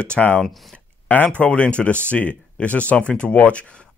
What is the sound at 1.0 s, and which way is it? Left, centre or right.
Speech, left.